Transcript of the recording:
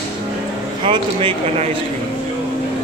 How to make an ice cream.